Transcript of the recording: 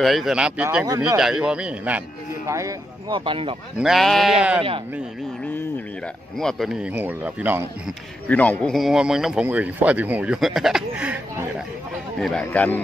ใสสนามปิดจังสิหนีจากอีพ่อมีนั่น สิขายงัวปันดอก นั่น นี่แหละ งัวตัวนี้ฮู้แล้วพี่น้อง พี่น้องผู้ฮู้เมืองนำผมเอ่ย พอสิฮู้อยู่ นี่แหละ นี่แหละ การ